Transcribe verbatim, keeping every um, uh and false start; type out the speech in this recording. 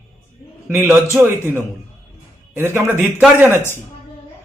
নির্লজ্জ এই তৃণমূল, এদেরকে আমরা ধিক্কার জানাচ্ছি।